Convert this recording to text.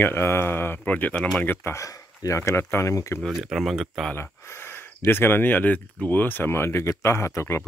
Ingat projek tanaman getah yang akan datang ni, mungkin projek tanaman getah lah. Dia sekarang ni ada dua, sama ada getah atau kelapa.